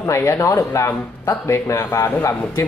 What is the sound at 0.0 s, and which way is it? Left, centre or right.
Speech, left.